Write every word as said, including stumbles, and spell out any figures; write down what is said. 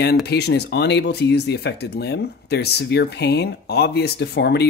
And the patient is unable to use the affected limb. There's severe pain, obvious deformity.